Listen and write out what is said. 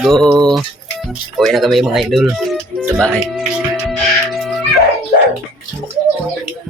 Go! Uwi na kami mga idol sa bahay.